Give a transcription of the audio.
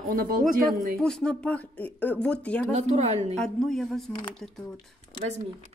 Он обалденный. Ой, как вкусно пахнет. Вот я возьму. Натуральный. Одну я возьму вот это вот. Возьми.